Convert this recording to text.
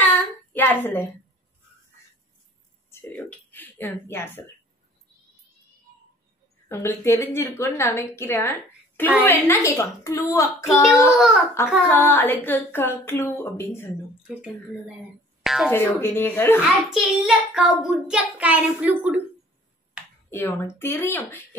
யார் சொல்லு? சரி, ஓகே, யார் சொல்லு? உங்களுக்கு தெரிஞ்சிருக்கும்னு நினைக்கிறேன். க்ளூ வேணா கேட்கலாம். க்ளூ அக்கா, அக்கா, அழகு அக்கா, க்ளூ அப்படின்னு சொல்லணும். சரி, ஓகே, நீங்க இல்லக்கா, புஜக்கா, எனக்கு க்ளூ கொடு. ஏ, உனக்கு தெரியும்.